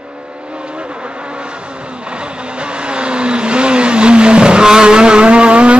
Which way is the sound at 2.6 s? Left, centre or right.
Right.